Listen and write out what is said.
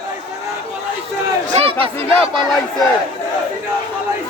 শেখ হাসিনা পালাইছে।